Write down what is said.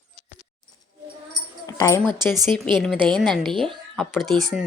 Time వచ్చేసి 8 అయిందండి అప్పుడు తీసింది.